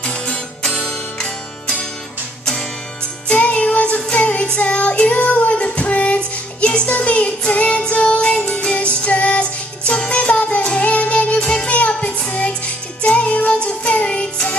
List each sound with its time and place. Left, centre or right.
0.0 s music: left
3.3 s music: left